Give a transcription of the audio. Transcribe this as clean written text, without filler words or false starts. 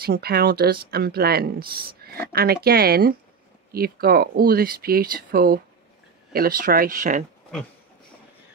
Powders and blends. And again, you've got all this beautiful illustration.